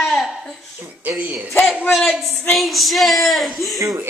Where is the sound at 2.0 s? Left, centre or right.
Centre.